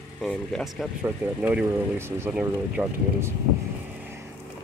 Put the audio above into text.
And gas cap's right there. I have no idea where release is. I've never really drive Toyotas.